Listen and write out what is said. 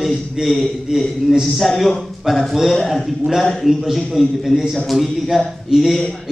Necesario para poder articular un proyecto de independencia política y de